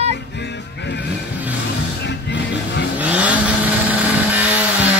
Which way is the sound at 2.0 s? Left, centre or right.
Left.